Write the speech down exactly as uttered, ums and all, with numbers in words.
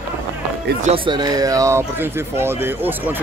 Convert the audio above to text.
It's just an uh, opportunity for the host country.